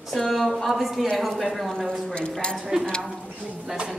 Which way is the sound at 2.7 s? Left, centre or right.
Centre.